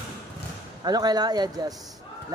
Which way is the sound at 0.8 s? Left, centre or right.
Centre.